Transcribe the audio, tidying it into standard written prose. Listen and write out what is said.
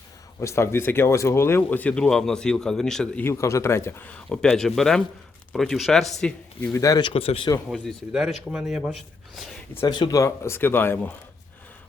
Ось так, дивіться, як я ось оголив, ось є друга в нас гілка, верніше, гілка вже третя. Опять же, беремо проти шерсті і відеречко це все. Ось дивіться, відеречко в мене є, бачите? І це все туди скидаємо.